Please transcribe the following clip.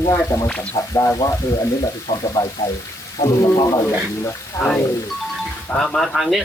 ง่ายแต่มันสัมผัสได้ว่าเอออันนี้แหละคือความสบายใจถ้าเรามาชอบอะไรแบบนี้เนาะ ใช่ มาทางเนี้ย